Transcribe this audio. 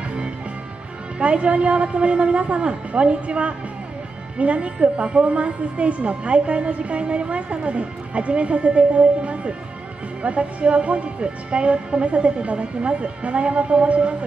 会場にお集まりの皆様、こんにちは。南区パフォーマンスステージの開会の時間になりましたので、始めさせていただきます。私は本日司会を務めさせていただきます金山と申します。